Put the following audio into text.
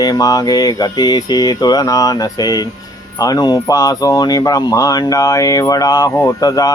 मागे गतीशी तुलना नसे. अनुपासोनी ब्रह्मांडा एवढा होत.